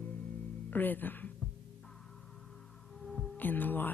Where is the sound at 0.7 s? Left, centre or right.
Left.